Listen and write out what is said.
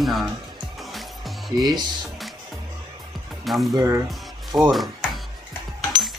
Una is number 4.